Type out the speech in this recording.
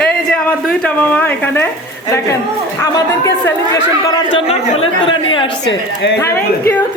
এই যে আমার দুইটা মামা এখানে দেখেন, আমাদেরকে সেলিব্রেশন করার জন্য ফুলের তোড়া নিয়ে আসছে। Thank you.